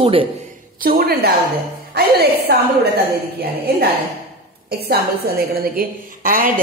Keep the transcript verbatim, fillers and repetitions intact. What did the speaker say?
ചൂട് ചൂടുണ്ടാവുന്നത്. അതിനൊരു എക്സാമ്പിൾ ഇവിടെ തന്നിരിക്കുകയാണ്. എന്താണ് എക്സാമ്പിൾസ് തന്നേക്കണമെന്നൊക്കെ? ആഡ്.